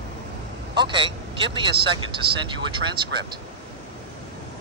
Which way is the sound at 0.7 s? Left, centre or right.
Centre.